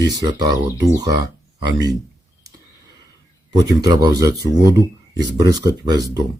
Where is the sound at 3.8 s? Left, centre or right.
Centre.